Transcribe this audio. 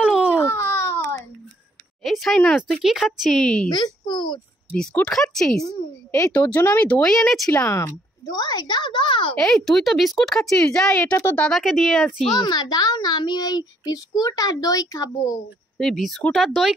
চলো। এই সাইনাস, তুই কি খাচ্ছিস? বিস্কুট। বিস্কুট খাচ্ছিস? এই তোর জন্য আমি দই এনেছিলাম। দই দাও দাও। এই তুই তো বিস্কুট খাচ্ছিস, যা এটা তো দাদাকে দিয়ে আসি। ও মা দাও না, আমি ওই বিস্কুট আর দই খাবো। তুই বিস্কুট আর দই।